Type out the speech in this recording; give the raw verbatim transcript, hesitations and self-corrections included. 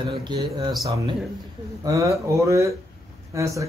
Channel के सामने। और।